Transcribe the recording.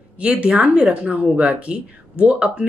ये ध्यान में रखना होगा कि वो अपने।